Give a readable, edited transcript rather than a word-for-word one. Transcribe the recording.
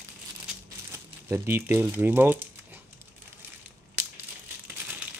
The detailed remote.